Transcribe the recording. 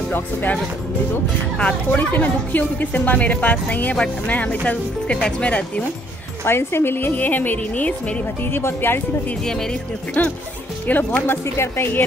Blog से प्यार दो। हाँ, थोड़ी सी मैं दुखी हूँ क्योंकि सिम्बा मेरे पास नहीं है, बट मैं हमेशा उसके टच में रहती हूँ। और इनसे मिली है, ये है मेरी नीस, मेरी भतीजी, बहुत प्यारी सी भतीजी है मेरी। ये लोग बहुत मस्ती करते हैं। ये।